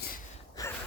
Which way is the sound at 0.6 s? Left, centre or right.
Centre.